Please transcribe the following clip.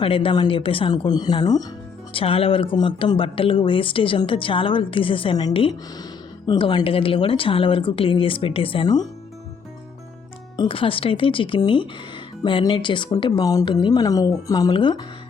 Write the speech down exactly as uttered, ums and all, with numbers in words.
పడేద్దామని చెప్పేసి అనుకుంటున్నాను. చాలా వరకు మొత్తం బట్టలు వేస్టేజ్ అంతా చాలా వరకు తీసేసానండి. ఇంకా వంటగదిలో కూడా చాలా వరకు క్లీన్ చేసి పెట్టేశాను. ఇంకా ఫస్ట్ అయితే చికెన్ని మ్యారినేట్ చేసుకుంటే బాగుంటుంది. మనము మామూలుగా.